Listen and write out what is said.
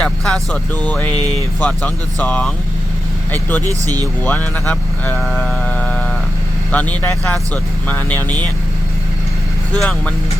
จับค่าสดดูไอ้ฟอร์ด2.2 ไอ้ตัวที่ 4 หัวนะครับ ตอนนี้ได้ค่าสดมาแนวนี้ เครื่องมัน